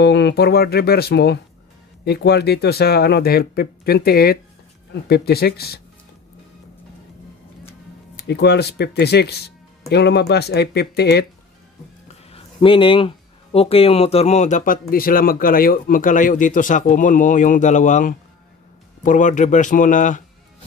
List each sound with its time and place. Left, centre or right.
0.0 s speech: left
8.2 s speech: left
12.3 s speech: left